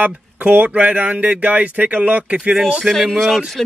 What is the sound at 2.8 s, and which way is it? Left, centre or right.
Speech, centre.